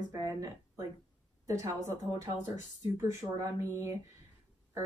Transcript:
Been like the towels at the hotels are super short on me. Or